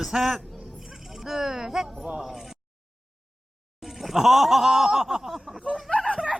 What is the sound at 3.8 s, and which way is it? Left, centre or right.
Laughter, centre.